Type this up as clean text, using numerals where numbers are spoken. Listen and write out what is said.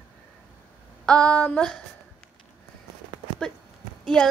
But yeah.